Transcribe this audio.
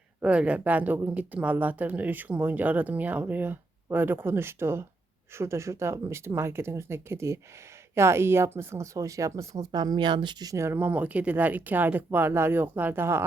Öyle ben de o gün gittim Allah tarafından 3 gün boyunca aradım yavruyu. Böyle konuştu. Şurada şurada işte marketin üstündeki kediyi. Ya iyi yapmışsınız, hoş yapmışsınız. Ben mi yanlış düşünüyorum ama o kediler 2 aylık varlar yoklar daha.